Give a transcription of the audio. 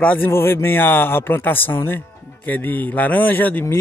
Para desenvolver bem a plantação, né? Que é de laranja, de milho.